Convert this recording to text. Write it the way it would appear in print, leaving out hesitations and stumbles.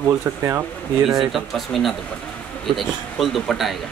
बोल सकते हैं आप। ये रहेगा पश्मीना दुपट्टा, ये देखिए फुल दुपट्टा आएगा।